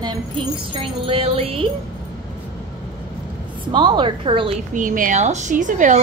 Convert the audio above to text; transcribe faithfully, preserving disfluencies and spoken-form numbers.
And then Pink String Lily, smaller curly female. She's available.